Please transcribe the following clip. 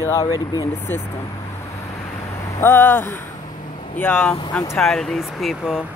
It'll already be in the system. Y'all, I'm tired of these people.